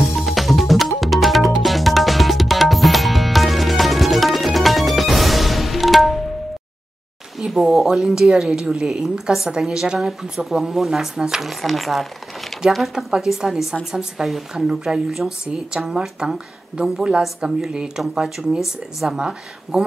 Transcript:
འི་བོ་ཨོལ་ཨིན་ཌི་ཡ་རེ་ཌིའོ་ལེ་ཨིན། ཀ་ས་ཏ་ཉེ་ཞ་རང་ངི་ཕུན་ཚོགས་དབང་མོ་ནས་གནས་ཚུལ་སན་ན་ཛད། རྒྱ་གར་དང་པ་ཀི་སི་ཐན་ནི་ས་མཚམས་སི་ཀ་ཡོད་ཁན་ནུབ་ར་ཡུལ་ལྗོངས་སི་ལྕང་མར་དང་སྡོང་པོ་ལས་སྒམ་ཡུལ་ལི་གྲོང་པ་12ཟ་མ་གོ་མ་